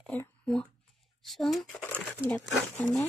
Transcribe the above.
Hermoso. La pijama.